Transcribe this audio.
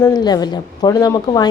വല്ലപ്പോഴും നമുക്ക്.